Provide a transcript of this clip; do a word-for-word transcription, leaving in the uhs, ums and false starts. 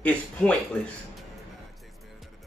It's pointless.